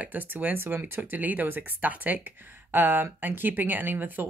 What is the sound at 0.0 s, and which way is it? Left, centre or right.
Speech, right.